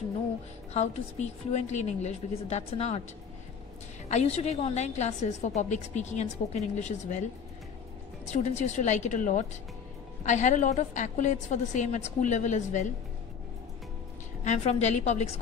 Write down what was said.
Know how to speak fluently in English because that's an art. I used to take online classes for public speaking and spoken English as well. Students used to like it a lot. I had a lot of accolades for the same at school level as well. I am from Delhi Public School.